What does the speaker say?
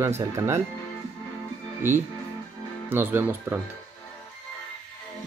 Suscríbanse al canal y nos vemos pronto.